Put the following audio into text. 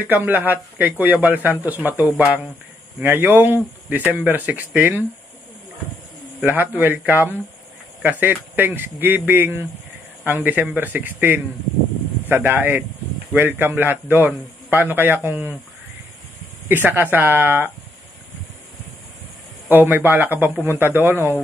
Welcome lahat kay Kuya Val Santos Matubang ngayong December 16. Lahat welcome kasi Thanksgiving ang December 16 sa Daet. Welcome lahat doon. Paano kaya kung isa ka sa o may balak ka bang pumunta doon o